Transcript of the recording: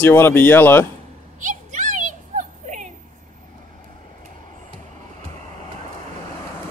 You want to be yellow. It's giant footprints.